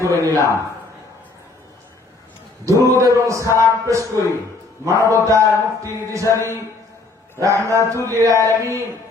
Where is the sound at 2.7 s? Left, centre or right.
Right.